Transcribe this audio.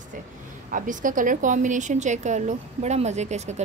अब इसका colour combination check कर लो, बड़ा मज़े का इसका।